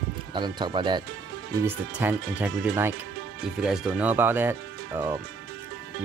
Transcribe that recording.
Not gonna talk about that. It is the 10th Integrity Knight. If you guys don't know about that,